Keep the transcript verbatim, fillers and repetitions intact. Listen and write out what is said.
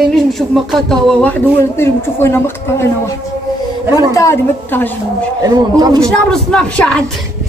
نجم نشوف مقاطع هو وحده، ولا تنجم تشوفوا أنا مقطع أنا وحدي. معناتها عادي ما تتعجبوش. المهم. مش نعملوا سناب شات.